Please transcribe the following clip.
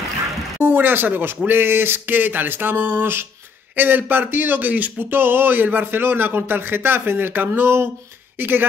Muy buenas amigos culés, ¿qué tal estamos? En el partido que disputó hoy el Barcelona contra el Getafe en el Camp Nou y que